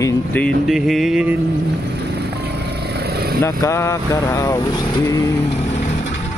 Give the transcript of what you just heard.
Intindihin, nakakaraos din.